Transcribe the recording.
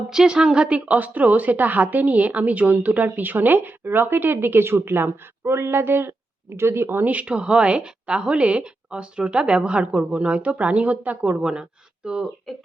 সবচেয়ে সাংঘাতিক অস্ত্র সেটা হাতে নিয়ে আমি জন্তুটার পিছনে রকেটের দিকে ছুটলাম। প্রহ্লাদের যদি অনিষ্ট হয় তাহলে অস্ত্রটা ব্যবহার করব, নয়তো প্রাণী হত্যা করব না। তো।